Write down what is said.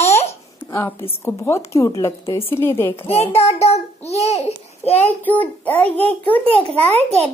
आप इसको बहुत क्यूट लगते हो, इसीलिए देख रहा है। ये क्यों देख रहा है?